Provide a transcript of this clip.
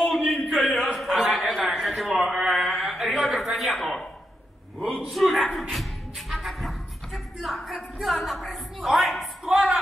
Полненькая. Она, это, как его, ребер-то нету. Молчать! А когда она проснется? Ой, скоро.